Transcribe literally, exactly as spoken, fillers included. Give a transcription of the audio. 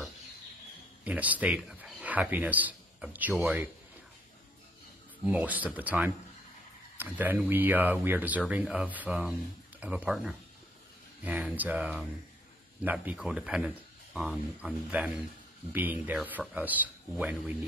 In a state of happiness, of joy, most of the time, then we, uh, we are deserving of, um, of a partner, and um, not be codependent on, on them being there for us when we need.